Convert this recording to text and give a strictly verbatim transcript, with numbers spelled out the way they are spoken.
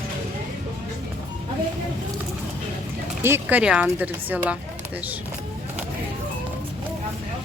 І коріандр взяла теж.